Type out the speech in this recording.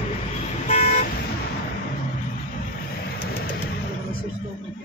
(no speech)